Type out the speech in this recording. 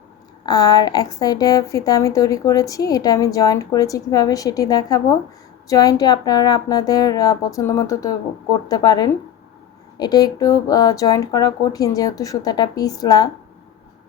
আর এক সাইডে ফিতা আমি তৈরি করেছি, এটা আমি জয়েন্ট করেছি কিভাবে সেটি দেখাবো। জয়েন্টে আপনারা আপনাদের পছন্দ মতো তো করতে পারেন। এটা একটু জয়েন্ট করা কঠিন যেহেতু সুতাটা পিছলা।